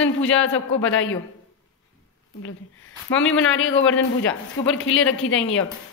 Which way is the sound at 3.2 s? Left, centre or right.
Left.